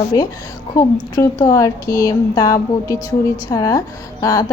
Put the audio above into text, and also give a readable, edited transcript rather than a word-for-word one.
হবে। খুব দ্রুত আর কি দা বটি ছুরি ছাড়া।